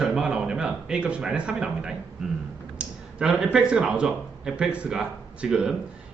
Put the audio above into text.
얼마가 나오냐면 a 값이 마이너스 3이 나옵니다. 자, 그럼 fx가 나오죠. fx가 지금.